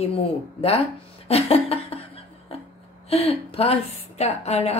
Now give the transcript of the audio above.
Ему, да? Паста а-ля.